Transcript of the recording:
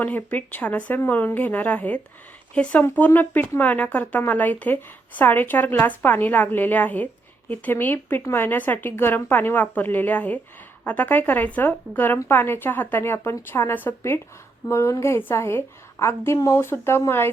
हे पीठ छान असे मळून घेणार आहेत. हे संपूर्ण पीठ मळण्याकरता मला इथे 4.5 ग्लास पाणी लागलेले आहेत. इथे मी पीठ मळण्यासाठी गरम पाणी वापरलेले आहे. आता काय करायचं, गरम पाण्याच्या हाताने आपण छान असं पीठ मळून घ्यायचं आहे. अगदी मऊसुद्धा मळायचं.